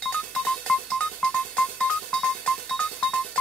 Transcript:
(no speech)